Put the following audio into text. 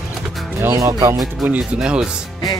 É um local muito bonito, né, Rose? É.